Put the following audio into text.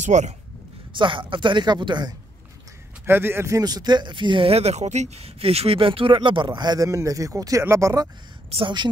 صوالح صح. افتح لي capot تاع هذه 2006، فيها هذا côté فيه شوي peinture على برا، هذا منا فيه côté على برا بصح. وش؟